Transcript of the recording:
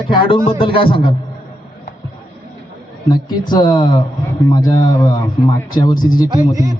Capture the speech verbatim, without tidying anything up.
खेळाडूंबद्दल काय सांगाल? नक्कीच, अ, माझ्या अ, मागच्या वर्षीची जी टीम होती.